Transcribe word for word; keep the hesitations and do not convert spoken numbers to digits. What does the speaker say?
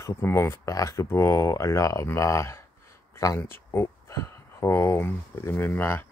A couple of months back I brought a lot of my plants up home, put them in my